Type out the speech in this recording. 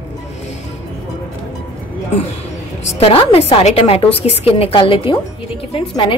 इस तरह मैं सारे टमाटोज की स्किन निकाल लेती हूँ। ये देखिए फ्रेंड्स, मैंने